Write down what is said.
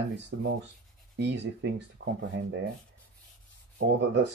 It's the most easy things to comprehend there. Or the